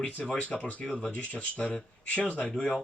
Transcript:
Ulicy Wojska Polskiego 24 się znajdują.